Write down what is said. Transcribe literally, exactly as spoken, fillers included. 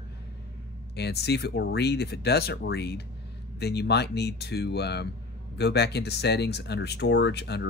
and see if it will read. If it doesn't read, then you might need to um, go back into settings under storage, under